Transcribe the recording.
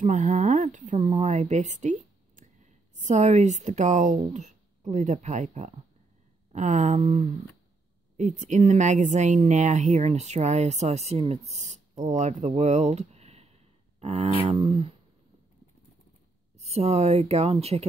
My heart from my bestie. So is the gold glitter paper. It's in the magazine now here in Australia, so I assume it's all over the world. So go and check it.